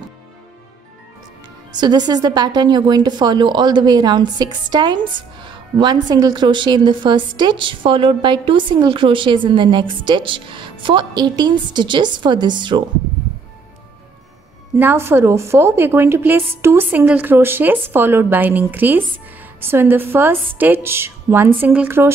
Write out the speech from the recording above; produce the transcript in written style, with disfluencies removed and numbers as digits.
So this is the pattern you're going to follow all the way around 6 times. 1 single crochet in the first stitch followed by 2 single crochets in the next stitch for 18 stitches for this row. Now for row 4, we're going to place 2 single crochets followed by an increase. So in the first stitch, 1 single crochet.